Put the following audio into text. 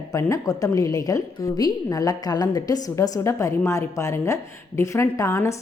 பண்ண கொத்தமல்லி இலைகள் தூவி நல்லா கலந்துட்டு சுட சுட பரிமாறி பாருங்கள். டிஃப்ரெண்ட்டான.